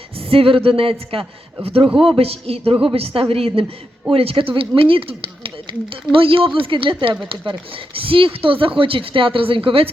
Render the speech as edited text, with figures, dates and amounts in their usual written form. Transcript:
З Сєвєродонецька в Дрогобич, і Дрогобич став рідним. Олечка, то мої оплески для тебе тепер. Всі, хто захочуть в театр Заньковецької,